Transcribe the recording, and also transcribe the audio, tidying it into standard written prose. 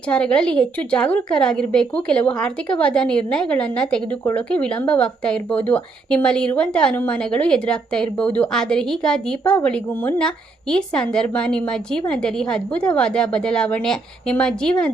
ವಿಚಾರಗಳಲ್ಲಿ ಹೆಚ್ಚು ಜಾಗರೂಕರಾಗಿರಬೇಕು. ಕೆಲವು ಆರ್ಥಿಕವಾದ ನಿರ್ಣಯಗಳನ್ನು ತೆಗೆದುಕೊಳ್ಳೋಕೆ ವಿಳಂಬವಾಗ್ತಾ ಇರ್ಬೋದು. ನಿಮ್ಮಲ್ಲಿ ಇರುವಂಥ ಅನುಮಾನಗಳು ಎದುರಾಗ್ತಾ ಇರ್ಬೋದು. ಆದರೆ ಈಗ ದೀಪಾವಳಿಗೂ ಮುನ್ನ ಈ ಸಂದರ್ಭ ನಿಮ್ಮ ಜೀವನದಲ್ಲಿ ಅದ್ಭುತವಾದ ಬದಲಾವಣೆ, ನಿಮ್ಮ ಜೀವನದ.